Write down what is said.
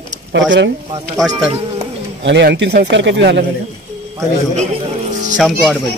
प्रकरण? 5 तारीख. आणि अंतिम संस्कार कधी झाला त्यांचा? कल ही होगा, शाम को 8 बजे.